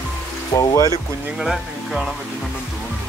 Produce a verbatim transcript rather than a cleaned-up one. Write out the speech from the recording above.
വവ്വാല് കുഞ്ഞുങ്ങളെ നിങ്ങൾക്ക് കാണാൻ പറ്റുന്നുണ്ടെന്ന് തോന്നുന്നു.